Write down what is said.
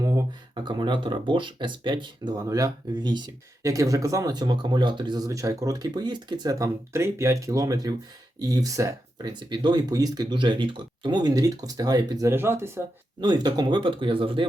Мого акумулятора Bosch S5208. Як я вже казав, на цьому акумуляторі зазвичай короткі поїздки, це там 3-5 км і все. В принципі, довгі поїздки дуже рідко. Тому він рідко встигає підзаряджатися. Ну і в такому випадку я завжди